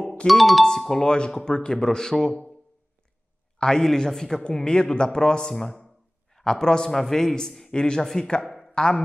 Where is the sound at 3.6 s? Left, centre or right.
Centre.